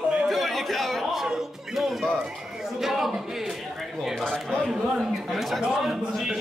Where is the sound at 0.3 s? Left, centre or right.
Centre.